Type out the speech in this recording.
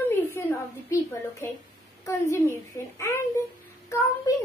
Consumption of the people, okay? Consumption and combination.